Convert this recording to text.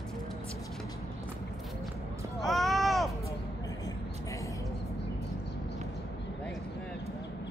Out.